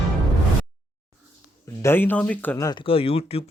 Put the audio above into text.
Dynamic Karnataka YouTube.